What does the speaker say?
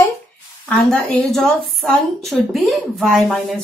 and the age of son should be y minus.